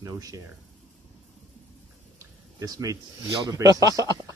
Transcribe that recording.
No share. This made the other bases.